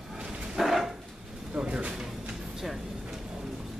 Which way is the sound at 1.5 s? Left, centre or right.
Right.